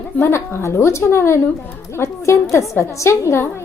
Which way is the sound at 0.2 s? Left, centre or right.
Left.